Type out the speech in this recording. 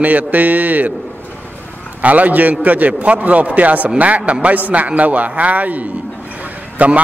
នាទៀត។ ឥឡូវយើងគិតឲ្យផុតរកផ្ទះសំណាក់ដើម្បីស្នាក់នៅឲ្យហើយ កុំ។